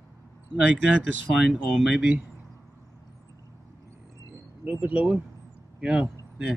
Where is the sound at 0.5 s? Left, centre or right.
Centre.